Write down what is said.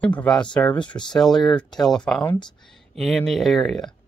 Provides service for cellular telephones in the area.